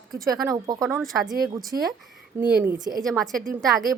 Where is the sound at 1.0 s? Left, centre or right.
Centre.